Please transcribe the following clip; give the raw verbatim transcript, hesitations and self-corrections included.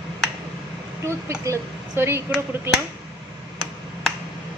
Tooth பிக்கில் சொருகி கூட கொடுக்கலாம்.